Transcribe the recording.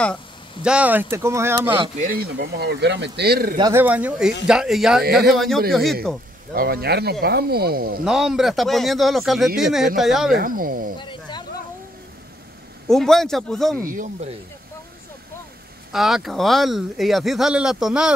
Ya, ¿cómo se llama? Ey, Pérez, y nos vamos a volver a meter. Ya se bañó, y ya se bañó, Piojito. A bañarnos vamos. No, hombre, está poniéndose los calcetines esta llave. Un buen chapuzón. Sí, hombre. Ah, cabal. Y así sale la tonada.